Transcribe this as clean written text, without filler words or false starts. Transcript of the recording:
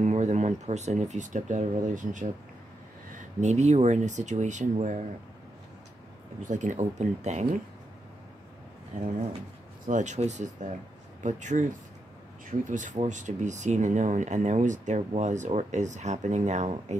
More than one person if you stepped out of a relationship. Maybe you were in a situation where it was like an open thing. I don't know. There's a lot of choices there. But truth was forced to be seen and known, and there was or is happening now a